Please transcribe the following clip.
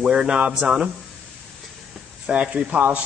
Wear knobs on them. Factory polished.